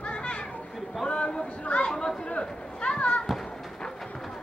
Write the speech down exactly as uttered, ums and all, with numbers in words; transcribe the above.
ほら動きしろ、横落ちる。